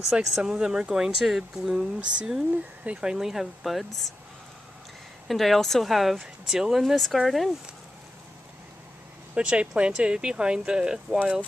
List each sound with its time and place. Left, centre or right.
0.1 s speech: centre
2.0 s speech: right
3.0 s speech: centre
5.3 s speech: centre
9.3 s speech: right